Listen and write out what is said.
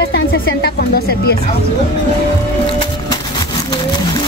Están 60 con 12 piezas.